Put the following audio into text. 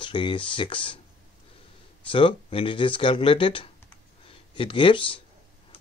36. So when it is calculated, it gives